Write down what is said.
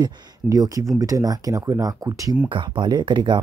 Ndio kivumbi tena kinakwenda kutimka pale katika.